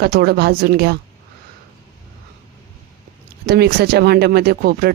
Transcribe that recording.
का थोडं भाजून घ्या. आता मिक्सरच्या भांड्यामध्ये खोबरं.